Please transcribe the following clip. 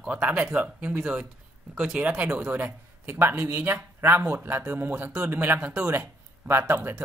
Có 8 giải thưởng nhưng bây giờ cơ chế đã thay đổi rồi này. Thì các bạn lưu ý nhé, round 1 là từ mùng 1 tháng 4 đến 15 tháng 4 này và tổng giải thưởng.